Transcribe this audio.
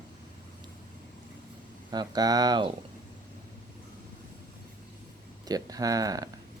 59 75